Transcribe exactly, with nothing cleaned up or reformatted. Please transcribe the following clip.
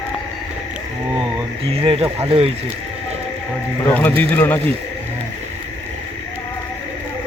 ও দিয়ে দিলে এটা ভালো হয়েছে। ও দিয়ে দিলাম। ওখানে দিয়ে দিল নাকি? হ্যাঁ।